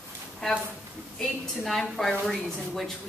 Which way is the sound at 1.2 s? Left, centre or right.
Centre.